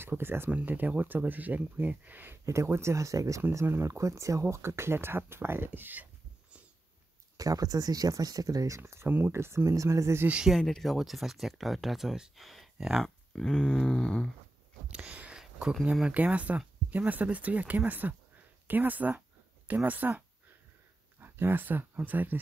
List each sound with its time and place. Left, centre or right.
0.2 s speech: right
0.5 s speech: right
2.4 s speech: right
7.3 s speech: right
10.6 s speech: centre
13.3 s a sound: centre
14.9 s a sound: centre
15.8 s speech: centre